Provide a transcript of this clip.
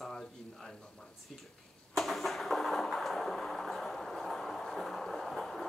Ihnen allen nochmals viel Glück.